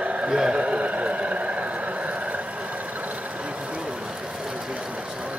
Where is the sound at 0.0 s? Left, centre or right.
Right.